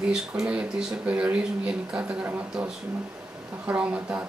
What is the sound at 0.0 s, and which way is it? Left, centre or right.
Speech, centre.